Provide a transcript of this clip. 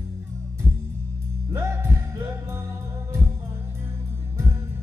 Let the blood of my human.